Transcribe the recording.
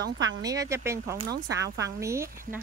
สองฝั่งนี้ก็จะเป็นของน้องสาวฝั่งนี้นะคะ